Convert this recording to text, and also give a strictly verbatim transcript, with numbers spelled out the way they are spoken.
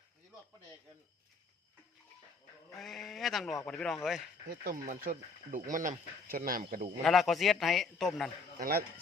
ลวกปลาแดกกัน เอ้ยทางนอกก่อนพี่น้องเอ้ย เฮ็ดต้มมันสดดุกมันนำสดน้ำกระดูกมัน นั่นล่ะก็สิเฮ็ดให้ต้มนั่น อันละ